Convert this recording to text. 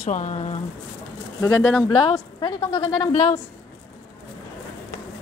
Gaganda ng blouse. Friend, itong gaganda ng blouse.